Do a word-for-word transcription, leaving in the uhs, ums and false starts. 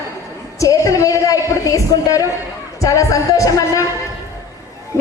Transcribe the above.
చేతుల మీదుగా ఇప్పుడు తీసుకుంటారు. చాలా సంతోషం అన్న.